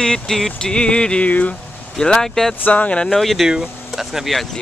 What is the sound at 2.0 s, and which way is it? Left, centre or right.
Speech, centre.